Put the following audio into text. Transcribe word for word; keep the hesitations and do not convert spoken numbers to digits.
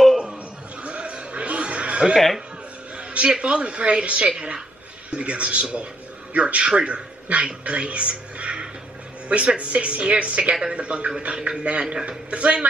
Okay. She had fallen prey to Sheidheda. Against us all. You're a traitor. Knight, please. We spent six years together in the bunker without a commander. The flame.